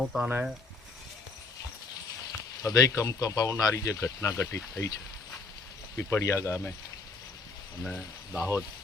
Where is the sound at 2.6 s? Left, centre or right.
Left.